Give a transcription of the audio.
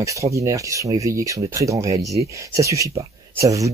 extraordinaires qui sont éveillés, qui sont des très grands réalisés, ça suffit pas. Ça vous